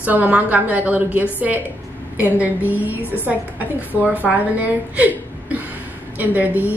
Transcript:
So my mom got me like a little gift set, and they're these. It's like I think 4 or 5 in there. And they're these.